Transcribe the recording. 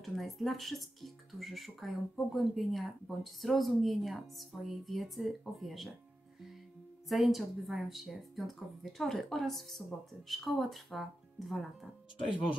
Ona jest dla wszystkich, którzy szukają pogłębienia bądź zrozumienia swojej wiedzy o wierze. Zajęcia odbywają się w piątkowe wieczory oraz w soboty. Szkoła trwa 2 lata. Szczęść Boże.